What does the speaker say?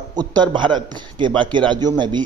उत्तर भारत के बाकी राज्यों में भी।